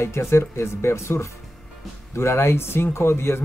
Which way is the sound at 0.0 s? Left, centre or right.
Left.